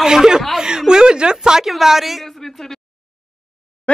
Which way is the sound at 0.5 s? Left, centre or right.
Centre.